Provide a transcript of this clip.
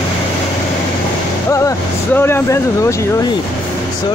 不，12辆编组，对不起，对不起。